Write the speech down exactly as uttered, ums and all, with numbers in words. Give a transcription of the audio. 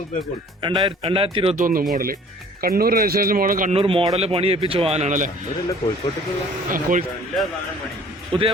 രണ്ടായിരത്തി രണ്ടായിരത്തി ഇരുപത്തി ഒന്ന് model, Kannur registration model, Kannur model പണി ഏൽപ്പിച്ച വാഹനമാണ് അല്ലേ? കണ്ണൂരല്ല, കോഴിക്കോട്ടേക്കുള്ള. ആ, കോഴി പുതിയ.